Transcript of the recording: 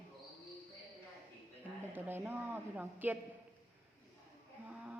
เห็นเป็นตัวใดน้อพี่น้อง 7